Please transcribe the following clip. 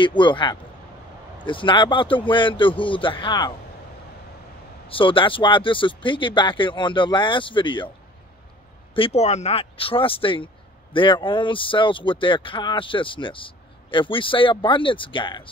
It will happen. It's not about the when, the who, the how. So that's why this is piggybacking on the last video. People are not trusting their own selves with their consciousness. If we say abundance, guys,